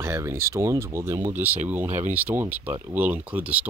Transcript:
Have any storms, well then we'll just say we won't have any storms, but we'll include the storm.